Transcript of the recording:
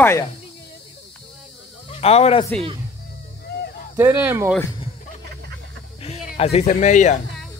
Vaya. Ahora sí. Tenemos. Así se media.